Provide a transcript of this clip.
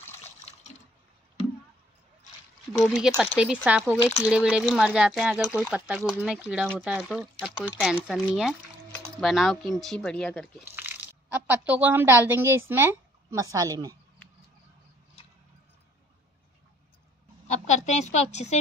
गोभी के पत्ते भी साफ हो गए, कीड़े वीड़े भी मर जाते हैं अगर कोई पत्ता गोभी में कीड़ा होता है तो। अब कोई टेंशन नहीं है, बनाओ किमची बढ़िया करके। अब पत्तों को हम डाल देंगे इसमें मसाले में। अब करते हैं इसको अच्छे से।